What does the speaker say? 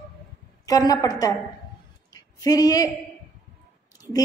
करना पड़ता है। फिर ये।